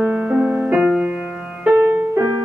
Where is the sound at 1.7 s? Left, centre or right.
Right.